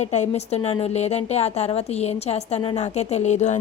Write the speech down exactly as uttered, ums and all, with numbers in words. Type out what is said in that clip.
Time ఇస్తున్నాను, లేదంటే ఆ తర్వాత ఏం చేస్తానో నాకే తెలియదు.